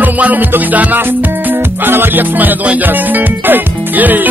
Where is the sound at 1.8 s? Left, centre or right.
Right.